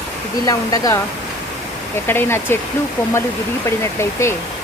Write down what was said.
ఇదిలా ఉండగా ఎక్కడైనా చెట్లు కొమ్మలు విరిగిపడినట్లయితే.